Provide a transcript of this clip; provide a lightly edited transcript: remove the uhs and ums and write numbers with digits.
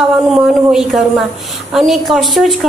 ખાવાનું મન હોય ઘરમાં અને કશું જ.